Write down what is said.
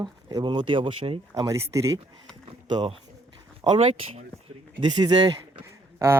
এবং অতি অবশ্যই আমার স্ত্রী। তো alright, this is a.